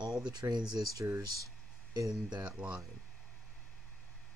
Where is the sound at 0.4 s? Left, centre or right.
Right.